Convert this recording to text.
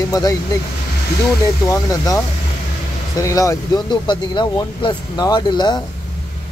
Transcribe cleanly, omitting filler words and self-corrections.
மாதிரி தான் இன்னைக்கு இதுவும் நேற்று வாங்கினது தான், சரிங்களா? இது வந்து பார்த்தீங்கன்னா OnePlus நாடில்.